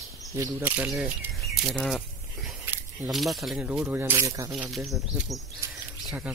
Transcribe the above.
ये दूरा पहले मेरा लंबा था, लेकिन रोड हो जाने के कारण आप देख सकते हैं अच्छा खासा।